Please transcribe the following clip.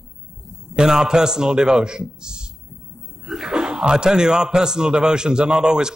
in our personal devotions. I tell you, our personal devotions are not always